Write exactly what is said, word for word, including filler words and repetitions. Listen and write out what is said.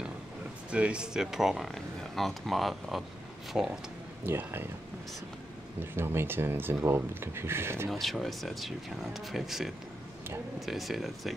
You know, that is the problem and not my fault. Yeah, yeah. There's no maintenance involved with computers. No choice that you cannot fix it. Yeah. They say that they.